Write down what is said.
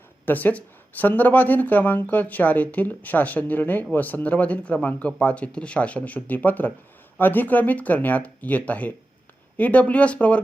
तसेच संदर्भाधीन क्रमांक 4 येथील शासन निर्णय व संदर्भाधीन क्रमांक 5 येथील शासन शुद्धीपत्रक अधिक्रमित करण्यात येत आहे. EWS प्रवर्ग.